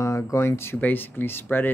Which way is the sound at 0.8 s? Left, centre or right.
Left.